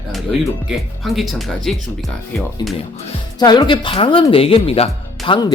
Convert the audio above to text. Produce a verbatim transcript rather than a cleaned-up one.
여유롭게 환기창까지 준비가 되어 있네요. 자, 이렇게 방은 네 개입니다. 방.